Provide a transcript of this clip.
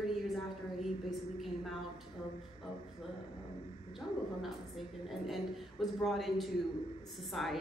30 years after he basically came out of the jungle, if I'm not mistaken, and was brought into society.